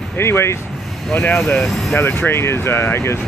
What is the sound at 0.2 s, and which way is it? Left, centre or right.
Speech, left.